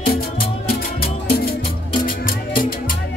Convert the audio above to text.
(no speech)